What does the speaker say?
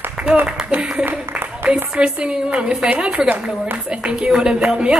No. Thanks for singing along. If I had forgotten the words, I think you would have bailed me out.